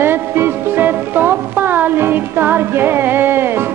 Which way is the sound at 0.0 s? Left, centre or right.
Right.